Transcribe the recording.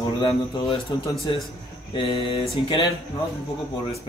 Abordando todo esto. Entonces, sin querer, ¿no? Un poco por